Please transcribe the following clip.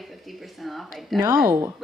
50% off? I doubt No.